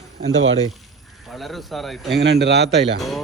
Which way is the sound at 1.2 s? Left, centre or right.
Centre.